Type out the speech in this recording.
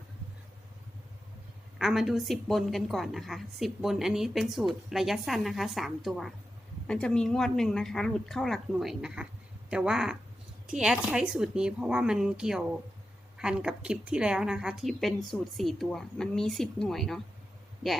เอามาดู 10 บนกันก่อนนะคะ 10 บนอันนี้เป็นสูตรระยะสั้นนะคะ 3 ตัว มันจะมีงวดหนึ่งนะคะ หลุดเข้าหลักหน่วยนะคะ แต่ว่าที่แอดใช้สูตรนี้เพราะว่ามันเกี่ยว พันกับคลิปที่แล้วนะคะ ที่เป็นสูตร 4 ตัว มันมี 10 หน่วยเนาะ เดี๋ยว